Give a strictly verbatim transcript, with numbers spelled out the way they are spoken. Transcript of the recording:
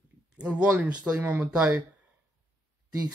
Volim što imamo taj tih.